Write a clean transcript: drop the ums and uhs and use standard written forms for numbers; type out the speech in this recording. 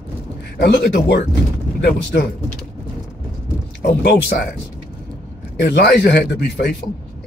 Now look at the work that was done on both sides. Elijah had to be faithful.